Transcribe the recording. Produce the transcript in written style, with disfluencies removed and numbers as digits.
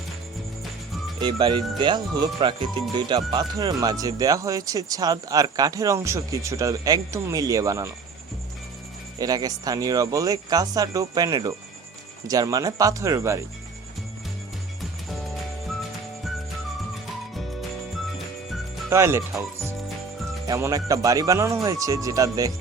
এই বাড়ির দেয়াল হলো প্রাকৃতিক দুইটা পাথরের মাঝে দেয়া হয়েছে ছাদ আর কাঠের অংশ কিছুটা একদম মিলিয়ে বানানো। এটাকে স্থানীয়রা বলে কাসা ডো পেনেডো, যার মানে পাথরের বাড়ি। টয়লেট হাউস, এমন একটা বাড়ি বানানো হয়েছে যেটা দেখতে।